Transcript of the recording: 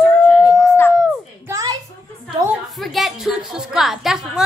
Wait, stop. Guys, don't forget to subscribe. That's one.